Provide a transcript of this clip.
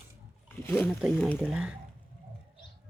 Iyon na to inyong idol ha.